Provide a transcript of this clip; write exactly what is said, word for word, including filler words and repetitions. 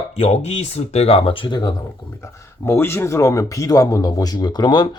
여기 있을 때가 아마 최대가 나올 겁니다. 뭐 의심스러우면 B도 한번 넣어보시고요. 그러면.